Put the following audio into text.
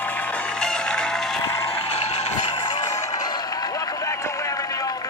Welcome back to Whammy, the all-new.